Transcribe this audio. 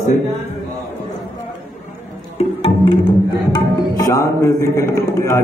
से शान musical group ने आज।